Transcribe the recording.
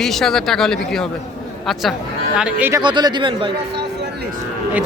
20,000 টাকা হলে বিক্রি হবে। আচ্ছা, আর এইটা কত হলে দিবেন ভাই? এই।